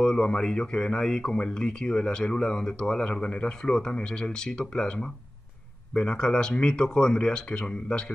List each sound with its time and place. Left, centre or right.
0.0 s speech: centre
5.9 s speech: centre